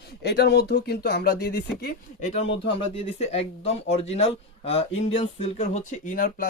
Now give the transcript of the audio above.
এটার মধ্যেও কিন্তু আমরা দিয়ে দিছি কি, এটার মধ্যে আমরা দিয়ে দিছি একদম অরিজিনাল ইন্ডিয়ান সিল্কের হচ্ছে ইনার প্লাস।